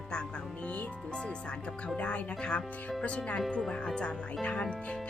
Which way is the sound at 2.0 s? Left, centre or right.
Left.